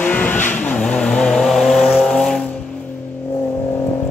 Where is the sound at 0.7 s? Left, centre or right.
Centre.